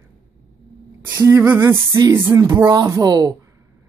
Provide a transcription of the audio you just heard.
Team of the season, bravo.